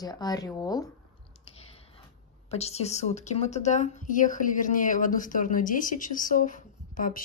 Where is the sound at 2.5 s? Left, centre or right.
Left.